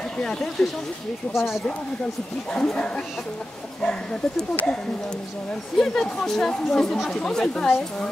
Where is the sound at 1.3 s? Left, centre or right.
Centre.